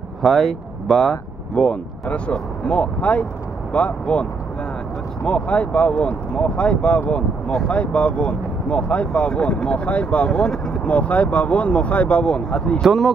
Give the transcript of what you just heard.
Хай, ба, вон. Хорошо. Мо, хай, ба, вон. Да, точно. Мо, хай, ба, вон. Мо, хай, ба, вон. Мо, хай, ба, вон. Мо, хай, ба, вон. Мо, хай, ба, вон. Мо, хай, ба, вон. Мо, хай, ба, вон. Отлично. То он мог.